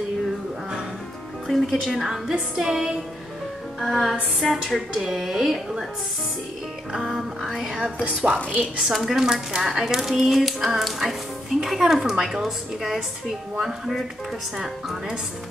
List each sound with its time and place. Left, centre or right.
1.5 s a woman's voice: centre
6.9 s speech: centre
7.4 s a woman's voice: centre
8.0 s a woman's voice: right